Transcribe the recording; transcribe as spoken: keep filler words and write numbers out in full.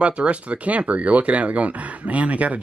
About the rest of the camper, you're looking at it going, man, I gotta